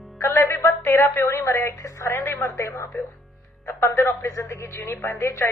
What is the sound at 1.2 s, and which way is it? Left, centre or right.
A woman's voice, left.